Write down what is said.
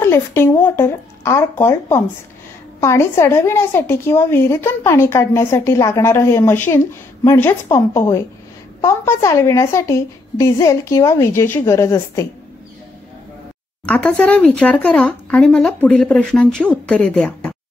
Lifting water are called pumps. पाणी चढविण्यासाठी किंवा विहिरीतून पाणी काढण्यासाठी लागणारं हे मशीन म्हणजेच पंप होय. पंप चालविण्यासाठी डिझेल किंवा विजेची गरज असते. आता जरा विचार करा आणि मला पुढील प्रश्नांची उत्तरे द्या.